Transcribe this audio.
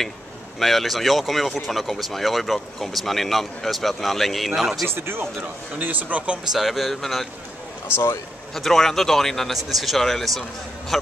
Men jag, liksom, jag kommer ju vara fortfarande kompis med honom. Jag var ju bra kompis med honom innan. Jag har spelat med honom länge innan också. Men visste du om det då? Om ni är ju så bra kompisar. Jag menar, Alltså, jag drar ändå dagen innan ni ska köra liksom.